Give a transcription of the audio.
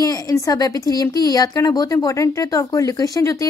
इन सब एपिथेलियम की, ये याद करना बहुत इंपॉर्टेंट है। तो आपको लोकेशन जो होती है।